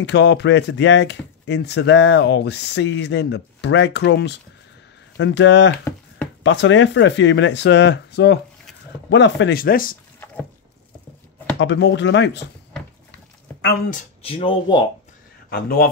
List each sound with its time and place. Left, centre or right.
0.0 s speech: left
11.6 s speech: left
13.1 s a sound: left
14.2 s speech: left
15.5 s speech: left